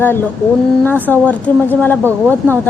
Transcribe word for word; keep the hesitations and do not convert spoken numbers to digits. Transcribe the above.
ऊन असं वरती म्हणजे मला बघवत नव्हता.